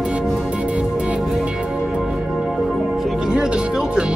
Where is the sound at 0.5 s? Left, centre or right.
Right.